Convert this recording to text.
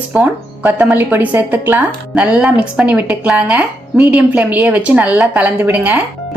Spoon கொத்தமல்லி பொடி சேர்த்துக்கலாம். நல்லா மிக்ஸ் பண்ணி விட்டுக்கலாங்க. மீடியம் ஃப்ளேம்லயே வச்சு நல்லா கலந்து விடுங்க.